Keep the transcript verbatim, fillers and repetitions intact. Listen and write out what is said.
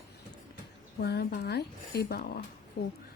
one by x power four။